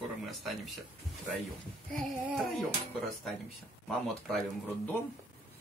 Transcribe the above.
Скоро мы останемся втроем. Втроем скоро останемся. Маму отправим в роддом.